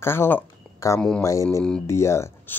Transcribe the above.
Kalau kamu mainin dia.